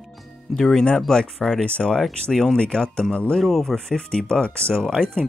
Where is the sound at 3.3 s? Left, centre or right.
Centre.